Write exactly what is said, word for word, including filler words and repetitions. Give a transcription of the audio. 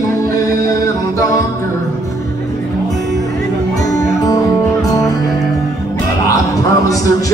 Little darker, but I promise they're.